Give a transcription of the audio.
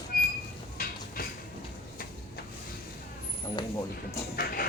Tanggalin mo ulit yung.